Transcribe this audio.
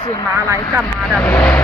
是拿来干嘛的？